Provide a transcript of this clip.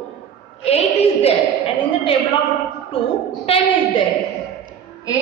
8 is there, and in the table of 2, 10 is there.